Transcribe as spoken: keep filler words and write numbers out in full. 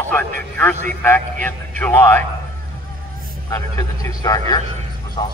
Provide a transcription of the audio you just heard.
Also at New Jersey back in July. Letter to the two-star here. She was also.